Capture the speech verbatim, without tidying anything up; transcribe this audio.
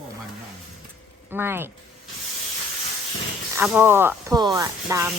มันบ้าง ไม่ อ่ะพ่อพ่ออะดำ